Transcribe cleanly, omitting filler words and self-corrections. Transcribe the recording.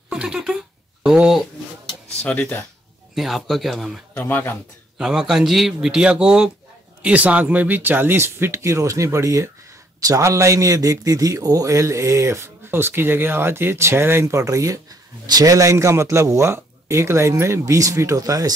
तो सरिता। नहीं, आपका क्या नाम है? रमाकांत। रमाकांत जी, बिटिया को इस आंख में भी 40 फीट की रोशनी पड़ी है। 4 लाइन ये देखती थी OLAF, उसकी जगह आज ये 6 लाइन पड़ रही है। 6 लाइन का मतलब हुआ एक लाइन में 20 फीट होता है।